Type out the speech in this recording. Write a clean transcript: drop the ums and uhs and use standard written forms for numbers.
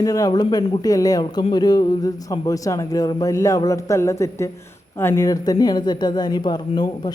അവളും പെൺകുട്ടിയല്ലേ, അവൾക്കും ഒരു ഇത് സംഭവിച്ചാണെങ്കിൽ പറയുമ്പോൾ ഇല്ല, അവളുടെ അടുത്തല്ല തെറ്റ്, അനിയുടെ അടുത്ത് തന്നെയാണ് തെറ്റ്, അത് അനി പറഞ്ഞു.